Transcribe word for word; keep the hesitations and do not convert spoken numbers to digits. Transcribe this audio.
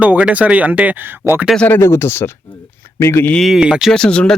ఒకటేసారి అంటే ఒకటేసారి దిగుతుంది సార్. మీకు ఈ ఫ్లక్చుయేషన్స్ ఉండదు.